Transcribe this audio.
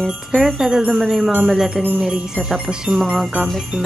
Pero settled naman na yung mga maleta ni Nerissa, tapos yung mga gamit ni